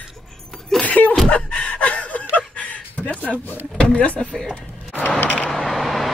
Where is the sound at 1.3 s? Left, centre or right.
Left.